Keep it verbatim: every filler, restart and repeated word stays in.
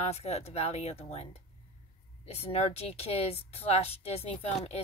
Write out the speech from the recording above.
Nausicaa of the Valley of the Wind. This is Nerd Kids slash Disney film.